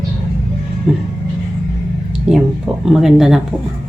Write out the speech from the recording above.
Yan po. Maganda na po.